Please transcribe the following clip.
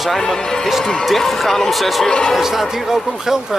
Zijn, maar is toen dicht gegaan om 6 uur. Hij staat hier ook om geld te